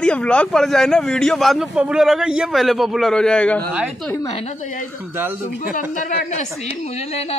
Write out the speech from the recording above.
ये व्लॉग पड़ जाए ना, वीडियो बाद में पॉपुलर होगा, ये पहले पॉपुलर हो जाएगा। भाई तो ही मेहनत है यही तो। डाल तुमको तो अंदर बैठना है, सीन मुझे लेना।